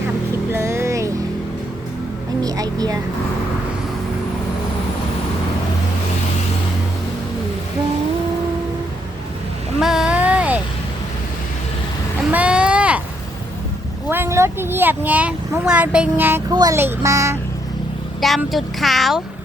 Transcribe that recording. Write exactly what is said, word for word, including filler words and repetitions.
ทำคลิปเลย ไม่มีไอเดีย เมย เมย วางรถจะเหยียบไง เมื่อวานเป็นไงคู่อริมา ดำจุดขาว